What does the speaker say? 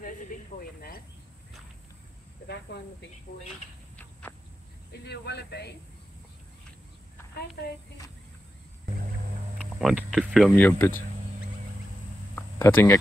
There's a big boy in there. The back one, the big boy. A little wallaby. Hi, baby. Wanted to film you a bit. Petting a